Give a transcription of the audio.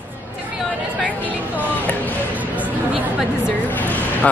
To be honest, parang feeling ko hindi ko pa deserve.